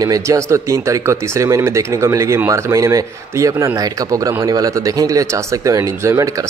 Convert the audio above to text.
में। जी दोस्तों 3 तारीख को तीसरे महीने में देखने को मिलेगी मार्च महीने में। तो ये अपना नाइट का प्रोग्राम होने वाला है, तो देखने के लिए चाह सकते हो एंड इंजॉयमेंट कर।